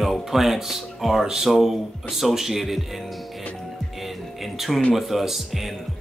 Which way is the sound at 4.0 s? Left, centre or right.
Centre.